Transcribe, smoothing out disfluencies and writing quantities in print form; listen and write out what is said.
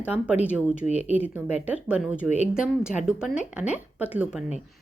તો આમ પડી જવું જોઈએ, એ રીતનું બેટર બનવું જોઈએ. એકદમ જાડું પણ નહીં અને પતલું પણ નહીં.